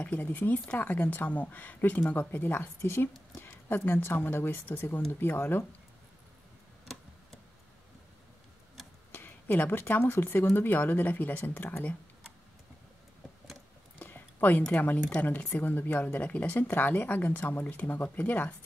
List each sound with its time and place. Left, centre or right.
0.2 s speech: left
2.8 s a woman's voice: left
3.4 s speech: left
9.1 s speech: left
13.9 s a sound: left
14.7 s speech: left